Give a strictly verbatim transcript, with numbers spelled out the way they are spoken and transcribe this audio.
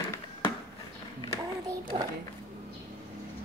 Oke.